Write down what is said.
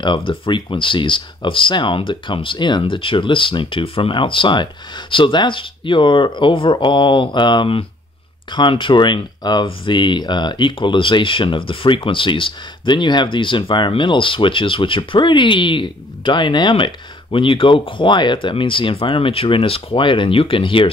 Of the frequencies of sound that comes in that you're listening to from outside. So that's your overall contouring of the equalization of the frequencies. Then you have these environmental switches, which are pretty dynamic. When you go quiet, that means the environment you're in is quiet and you can hear.